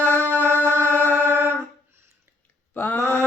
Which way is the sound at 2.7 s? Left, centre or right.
Left.